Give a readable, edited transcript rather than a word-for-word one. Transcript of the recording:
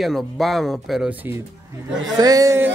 Nos vamos, pero si no sé.